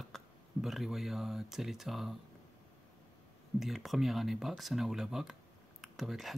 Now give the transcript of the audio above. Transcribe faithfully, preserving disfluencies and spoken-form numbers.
بالرواية الثالثة ديال première année bac، سنة أولى باك بطبيعة الحال.